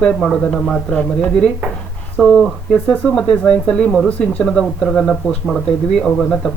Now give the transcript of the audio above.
ಮಾಡೋದನ್ನು ಮಾತ್ರ ಮರೆಯದಿರಿ. ಸೊ SS ಮತ್ತು ಸೈನ್ಸಲ್ಲಿ ಮರುಸಿಂಚನದ ಉತ್ತರಗಳನ್ನು ಪೋಸ್ಟ್ ಮಾಡ್ತಾ ಇದ್ವಿ, ಅವುಗಳನ್ನು.